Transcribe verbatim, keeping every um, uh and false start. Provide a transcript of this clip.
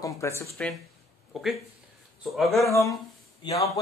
Compressive strain. Okay, so अगर हम यहां पर।